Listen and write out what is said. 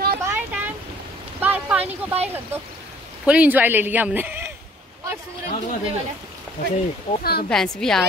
Bye time, bye, पानी को bye कर दो। फुल एंजॉय ले लिया हमने। और सूरज डूबने वाला है। भैंस भी आ।